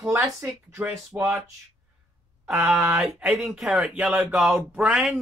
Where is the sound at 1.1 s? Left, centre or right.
Right.